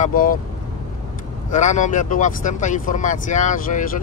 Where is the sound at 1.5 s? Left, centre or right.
Left.